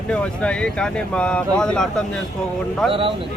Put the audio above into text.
అన్నీ వచ్చినాయి, కానీ మా బాధలు అర్థం చేసుకోకుండా.